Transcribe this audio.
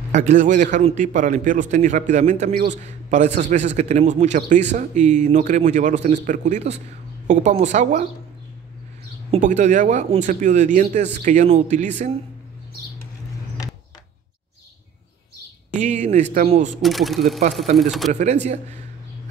Aquí les voy a dejar un tip para limpiar los tenis rápidamente, amigos, para esas veces que tenemos mucha prisa y no queremos llevar los tenis percudidos. Ocupamos agua, un poquito de agua, un cepillo de dientes que ya no utilicen. Y necesitamos un poquito de pasta también de su preferencia.